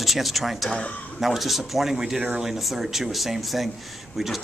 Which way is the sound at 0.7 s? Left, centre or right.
Left.